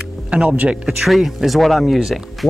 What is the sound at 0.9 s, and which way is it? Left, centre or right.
Speech, centre.